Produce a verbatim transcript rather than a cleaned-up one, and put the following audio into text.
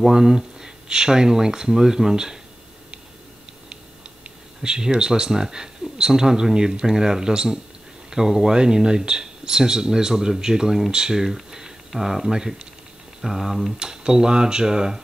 One chain length movement. Actually here it's less than that. Sometimes when you bring it out it doesn't go all the way, and you need, it seems it needs a little bit of jiggling to uh, make it um, the larger.